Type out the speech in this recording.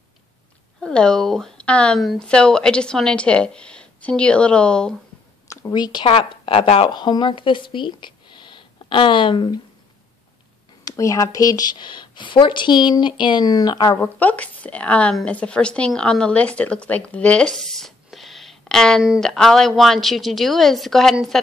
Hello. So I just wanted to send you a little recap about homework this week. We have page 14 in our workbooks. It's the first thing on the list. It looks like this. And all I want you to do is go ahead and set